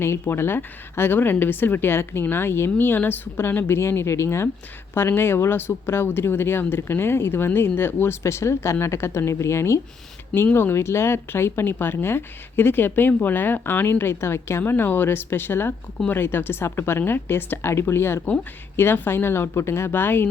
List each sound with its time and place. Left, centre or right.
0.0 s speech: left